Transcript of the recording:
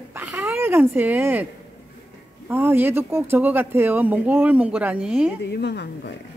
빨간색. 아, 얘도 꼭 저거 같아요. 몽골몽골하니. 얘도 유명한 거예요.